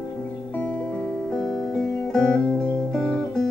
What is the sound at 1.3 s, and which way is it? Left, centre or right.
Music, centre.